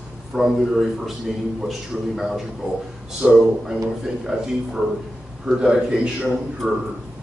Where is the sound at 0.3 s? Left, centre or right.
Centre.